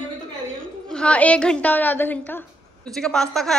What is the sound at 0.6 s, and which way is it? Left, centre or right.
A woman's voice, centre.